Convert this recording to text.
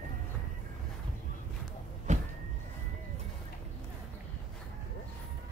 (no speech)